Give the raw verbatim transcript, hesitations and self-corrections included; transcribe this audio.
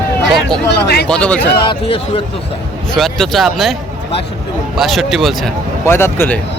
ক- ক- কত বলছেন? চুয়াত্তর চা, আপনি বাষট্টি বলছেন। কয় দাঁত করে?